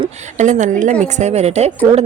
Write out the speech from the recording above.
എല്ലാം നല്ല മിക്സായി വരട്ടെ. കൂടെ.